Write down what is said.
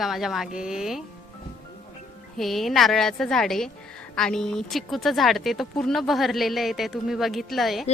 माझ्या मागे हे नारळाचं झाड आहे आणि चिक्कूचं झाड ते तर पूर्ण बहरलेलं आहे, ते तुम्ही बघितलं आहे.